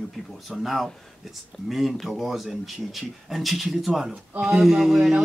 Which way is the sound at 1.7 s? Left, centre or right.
Centre.